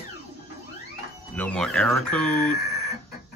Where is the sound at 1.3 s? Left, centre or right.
Centre.